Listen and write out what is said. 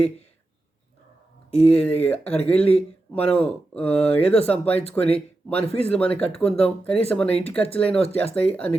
ఈ అక్కడికి వెళ్ళి మనం ఏదో సంపాదించుకొని మన ఫీజులు మనం కట్టుకుందాం, కనీసం మన ఇంటి ఖర్చులైనా వచ్చేస్తాయి అని.